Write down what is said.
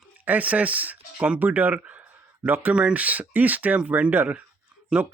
SS computer documents e stamp વેન્ડરનો.